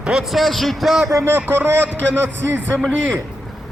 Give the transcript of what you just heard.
Бо це життя, воно коротке на цій землі.